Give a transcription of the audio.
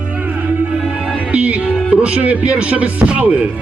I ruszyły pierwsze wystrzały.